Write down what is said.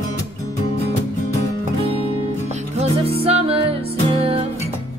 'Cause if summer's hell.